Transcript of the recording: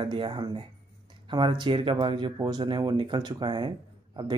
दिया हमने। हमारे चेयर का भाग जो पोर्शन है वो निकल चुका है। अब।